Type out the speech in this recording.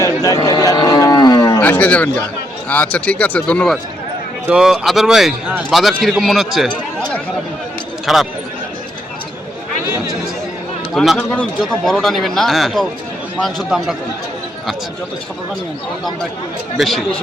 আজকে যাবেন গা। আচ্ছা ঠিক আছে, ধন্যবাদ। তো আদর ভাই, বাজার কিরকম মনে হচ্ছে? খারাপ। আচ্ছা। তো না, মাংসের গরু যত বড়টা নেবেন না, তত মাংসের দামটা কম। আচ্ছা। যত ছোটটা নেবেন তত দামটা একটু বেশি।